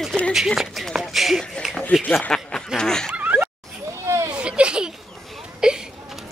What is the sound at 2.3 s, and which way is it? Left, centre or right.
Speech, centre.